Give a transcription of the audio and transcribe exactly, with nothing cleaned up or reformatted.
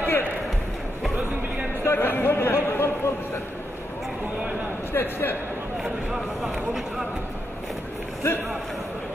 Өзүң билген. Стойка, кол, кол, кол, кол, иштет. Иштет, иштет. Колду чыгар. Sık.